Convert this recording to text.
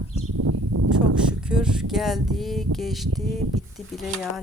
Çok şükür geldi, geçti, bitti bile yani.